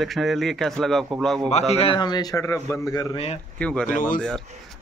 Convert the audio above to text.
देखने के लिए कैसा लगा आपको ब्लॉग वो बता देना। बाकी गाइस हम ये शटर अब बंद कर रहे हैं। क्यों कर रहे हैं बंद यार?